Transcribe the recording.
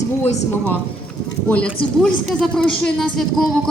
Восьмого. Оля Цибульська запрошує на святкову.